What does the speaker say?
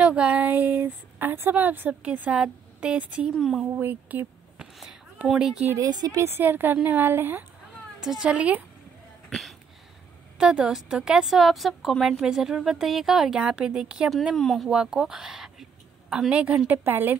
Hello guys, आज हम आप सबके साथ देसी महुए की पूड़ी की रेसिपी शेयर करने वाले हैं। तो चलिए, तो दोस्तों कैसे हो आप सब, कमेंट में ज़रूर बताइएगा। और यहाँ पे देखिए, हमने महुआ को हमने एक घंटे पहले।